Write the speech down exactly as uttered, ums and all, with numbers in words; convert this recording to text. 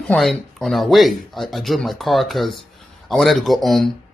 Point on our way, I, I drove my car because I wanted to go home.